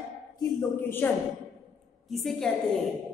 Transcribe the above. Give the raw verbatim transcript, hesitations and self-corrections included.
कि लोकेशन किसे कहते हैं।